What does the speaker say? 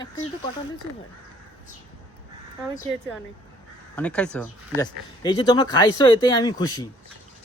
এক কেজি তো কটা লিচু হয়? আমি খেয়েছি অনেক। অনেক খাইছো? জাস্ট এই যে তোমরা খাইছো, এতেই আমি খুশি।